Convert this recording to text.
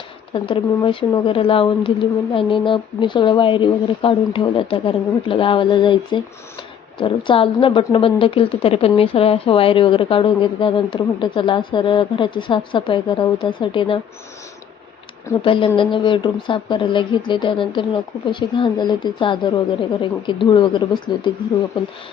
त्यानंतर मी मशीन वगैरे लावून दिली म्हणजे आणि ना मी सगळ्या वायरी वगैरे काढून ठेवल्या होत्या, कारण की म्हटलं गावाला जायचं आहे. तर चालू ना बटणं बंद केली होती, तरी पण मी सगळ्या अशा वायरी वगैरे काढून घेतल्या. त्यानंतर म्हटलं चला सर घराची साफसफाई करावं, त्यासाठी ना पहिल्यांदा ना बेडरूम साफ करायला घेतले. त्यानंतर ना खूप अशी घाण झाली होती चादर वगैरे, कारण की धूळ वगैरे बसली होती. घर आपण.